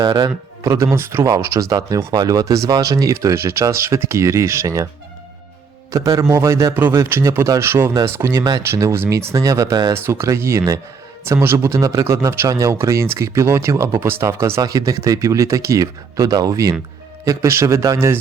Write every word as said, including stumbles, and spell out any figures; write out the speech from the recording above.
Р Н продемонстрував, що здатний ухвалювати зважені і в той же час швидкі рішення. Тепер мова йде про вивчення подальшого внеску Німеччини у зміцнення В П С України. Це може бути, наприклад, навчання українських пілотів або поставка західних типів літаків, додав він. Як пише видання.